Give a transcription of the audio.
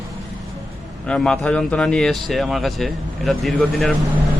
ওনার মাথা যন্ত্রণা নিয়ে এসছে আমার কাছে। এটা দীর্ঘদিনের।